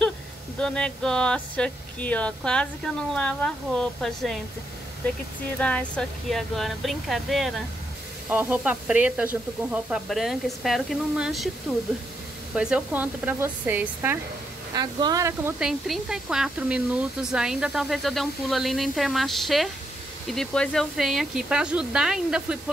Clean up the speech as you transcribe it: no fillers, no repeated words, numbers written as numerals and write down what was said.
Do negócio aqui, ó. Quase que eu não lavo a roupa, gente. Tem que tirar isso aqui agora. Brincadeira? Ó, roupa preta junto com roupa branca. Espero que não manche tudo. Pois eu conto pra vocês, tá? Agora, como tem 34 minutos ainda, talvez eu dê um pulo ali no Intermarché e depois eu venho aqui. Pra ajudar ainda, fui